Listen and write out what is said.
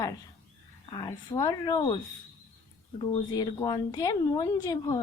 R for rose, রোজের গন্ধে মন যে।